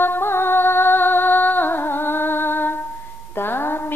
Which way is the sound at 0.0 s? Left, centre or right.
Left.